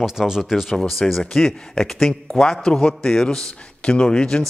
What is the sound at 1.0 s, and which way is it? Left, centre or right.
Speech, centre.